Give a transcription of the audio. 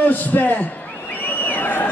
Be.